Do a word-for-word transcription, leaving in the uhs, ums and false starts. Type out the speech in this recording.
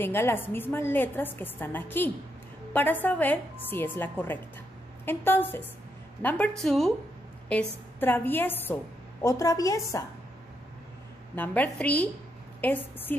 Tenga las mismas letras que están aquí para saber si es la correcta. Entonces, number two es travieso o traviesa. Number three es.